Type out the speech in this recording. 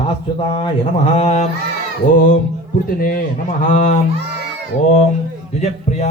శాశ్వతాయ నమః. ఓం కృతినే నమః. ఓం ద్విజప్రియ.